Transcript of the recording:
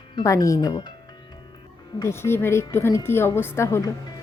বানিয়ে নেব। দেখি এবারে একটুখানি কী অবস্থা হলো।